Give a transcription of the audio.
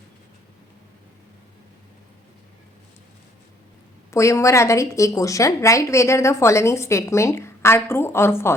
पोएमवर आधारित एक question. Write whether the following statement are true or false.